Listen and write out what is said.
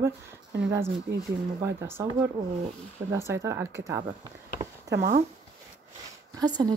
أنا لازم بإيدي الموبايل أصور ودا أسيطر على الكتابة. تمام، هسه.